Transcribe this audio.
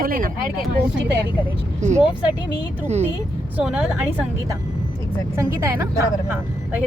ना. ॲड केलं. गोफची तयारी करायची. गोफसाठी मी, तृप्ती, सोनल आणि संगीता. संगीता आहे ना? बरोबर. हा. हे.